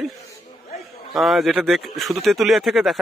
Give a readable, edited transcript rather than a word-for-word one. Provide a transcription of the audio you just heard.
যেটা শুধু তেঁতুলিয়া থেকে দেখা।